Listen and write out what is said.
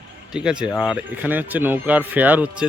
ঠিক আছে। আর এখানে হচ্ছে নৌকার ফেয়ার হচ্ছে।